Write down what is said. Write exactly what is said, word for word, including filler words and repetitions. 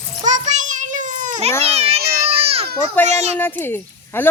ના, પપૈયાનું નથી. હાલો.